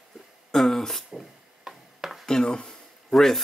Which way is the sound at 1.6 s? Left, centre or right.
Centre.